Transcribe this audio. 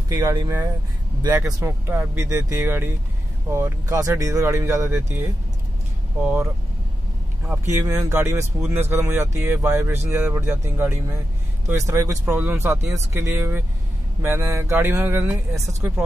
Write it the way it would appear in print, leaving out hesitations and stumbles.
आपकी गाड़ी में black smoke type भी देती है गाड़ी, और खासकर डीजल गाड़ी में ज़्यादा देती है। और आपकी गाड़ी में स्मूथनेस ख़त्म हो जाती है, वाइब्रेशन ज़्यादा बढ़ जाती है गाड़ी में। तो इस तरह की कुछ प्रॉब्लम्स आती हैं। इसके लिए मैंने गाड़ी में अगर ऐसा कोई।